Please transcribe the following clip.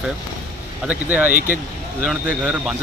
आतां कितें आहा, एक एक जण ते घर बांदत.